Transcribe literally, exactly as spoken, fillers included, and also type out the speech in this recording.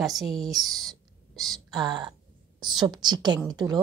Kasih uh, sup chicken itu loh.